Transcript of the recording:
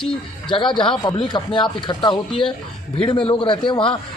जगह जहां पब्लिक अपने आप इकट्ठा होती है, भीड़ में लोग रहते हैं, वहां।